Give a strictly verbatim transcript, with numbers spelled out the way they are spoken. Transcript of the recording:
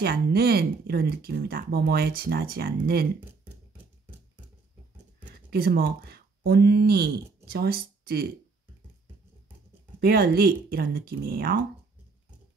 않는 이런 느낌입니다. 뭐뭐에 지나지 않는. 그래서 뭐 only, just, barely 이런 느낌이에요.